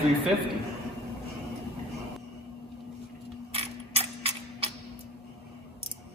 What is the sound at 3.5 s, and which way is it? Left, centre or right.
Mechanisms, centre.